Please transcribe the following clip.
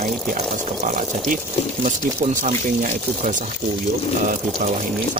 Di atas kepala. Jadi meskipun sampingnya itu basah kuyup di bawah ini.